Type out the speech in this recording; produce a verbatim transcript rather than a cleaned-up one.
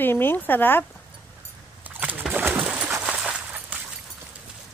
Swimming, sarap.